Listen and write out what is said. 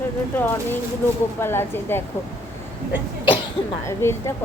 ছোটো অনেকগুলো গোপাল আছে দেখো। মার্বেলটা।